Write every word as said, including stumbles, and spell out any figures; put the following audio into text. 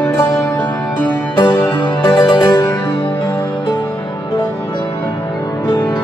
(no speech)